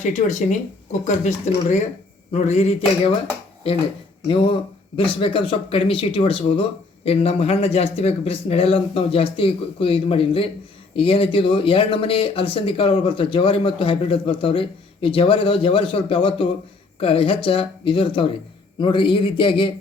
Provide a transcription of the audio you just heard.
ಸೀಟಿ ಹೊಡ್ಸೀನಿ, ಕುಕ್ಕರ್ ಬಿಸ್ತು ನೋಡ್ರಿ. ನೋಡ್ರಿ, ಈ ರೀತಿ ಆಗ್ಯಾವ. ಏನು ನೀವು ಬಿರ್ಸ್ಬೇಕಂದ್ರೆ ಸ್ವಲ್ಪ ಕಡಿಮೆ ಸೀಟಿ ಹೊಡ್ಸ್ಬೋದು. ಏನು ನಮ್ಮ ಹಣ್ಣು ಜಾಸ್ತಿ ಬೇಕು, ಬಿರ್ಸ್ ನಡೆಯಲ್ಲ ಅಂತ ನಾವು ಜಾಸ್ತಿ ಇದು ಮಾಡೀನಿ ರೀ. ಈಗ ಏನೈತಿ, ಇದು ಎರಡು ನಮೂನಿ ಅಲಸಂದಿ ಕಾಳುಗಳು ಬರ್ತವೆ, ಜವಾರಿ ಮತ್ತು ಹೈಬ್ರಿಡ್ ಅಂತ ಬರ್ತಾವೆ ರೀ. ಈ ಜವಾರಿ ಇದಾವೆ, ಜವಾರಿ ಸ್ವಲ್ಪ ಯಾವತ್ತು ಹೆಚ್ಚು ಇದಿರ್ತಾವೆ ರೀ. ನೋಡಿರಿ, ಈ ರೀತಿಯಾಗಿ.